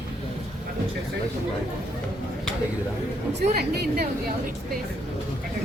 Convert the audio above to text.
ಹೇಗಿದ್ದೀರಾ? ಒಂಚೂರು ಹಂಗೆ ಹಿಂದೆ ಹೋಗಿ, ಅವ್ರಿಗೆ ಸ್ಪೇಸ್.